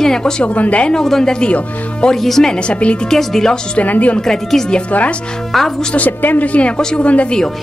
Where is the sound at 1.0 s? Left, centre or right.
Centre.